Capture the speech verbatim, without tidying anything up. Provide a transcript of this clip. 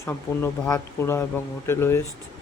সম্পূর্ণ ভাত কুড়া এবং হোটেল ওয়েস্ট।